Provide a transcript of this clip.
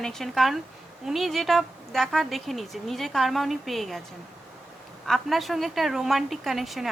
কারণ উনি যেটা দেখার দেখে নিয়েছেন, নিজের কার্মা উনি পেয়ে গেছেন। আপনার সঙ্গে একটা রোমান্টিক কানেকশনে।